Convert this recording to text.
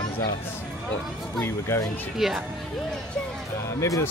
As us, what we were going to. Yeah. Maybe there's